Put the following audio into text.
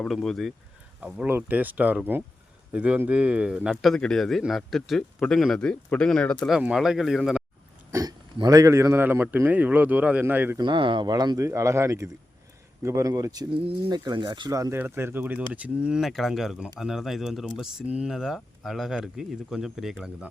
சாப்பிடும்போது அவ்வளோ டேஸ்ட்டாக இருக்கும். இது வந்து நட்டது கிடையாது, நட்டுட்டு பிடுங்கினது. பிடுங்கின இடத்துல மலைகள் இருந்தனால மட்டுமே இவ்வளோ தூரம் அது என்ன ஆகிருக்குன்னா வளர்ந்து அழகாக நிற்கிது. இங்கே பாருங்கள், ஒரு சின்ன கிழங்கு. ஆக்சுவலாக அந்த இடத்துல இருக்கக்கூடியது ஒரு சின்ன கிழங்கா இருக்கணும். அதனால தான் இது வந்து ரொம்ப சின்னதாக அழகாக இருக்குது. இது கொஞ்சம் பெரிய கிழங்கு தான்.